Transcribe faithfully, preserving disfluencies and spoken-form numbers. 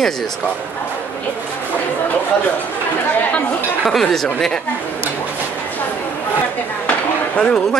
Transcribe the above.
味ですか？ハム。ハムでしょうね。あ、でもうまい。